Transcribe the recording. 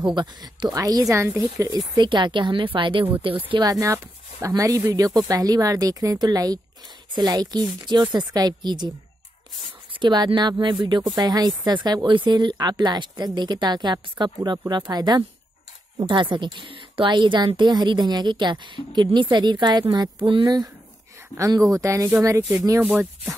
होगा। तो आइए जानते हैं कि इससे क्या क्या हमें फ़ायदे होते हैं। उसके बाद में आप हमारी वीडियो को पहली बार देख रहे हैं तो इसे लाइक कीजिए और सब्सक्राइब कीजिए। उसके बाद में आप हमारे वीडियो को पहले इस सब्सक्राइब और इसे आप लास्ट तक देखें ताकि आप इसका पूरा पूरा फ़ायदा उठा सकें। तो आइए जानते हैं हरी धनिया के क्या। किडनी शरीर का एक महत्वपूर्ण अंग होता है, जो हमारी किडनी है वो बहुत।